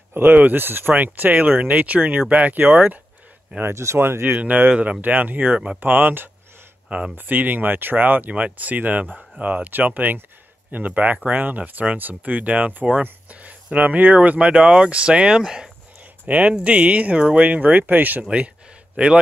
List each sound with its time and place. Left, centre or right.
0.1 s speech: right
3.6 s speech: right
4.4 s speech: right
8.3 s speech: right; by 15.7 s centre
16.3 s speech: right
17.5 s speech: right